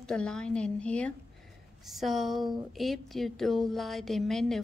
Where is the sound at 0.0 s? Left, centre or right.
Centre.